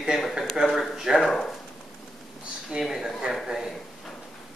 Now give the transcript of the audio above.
Became a Confederate general, scheming a campaign.